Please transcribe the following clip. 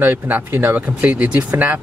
Open up, you know, a completely different app.